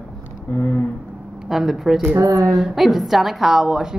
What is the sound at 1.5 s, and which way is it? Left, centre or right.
A woman's voice, centre.